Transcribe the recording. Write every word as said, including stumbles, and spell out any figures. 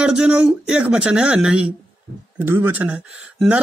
अर्जुन एक वचन है? नहीं, द्विवचन है। नर।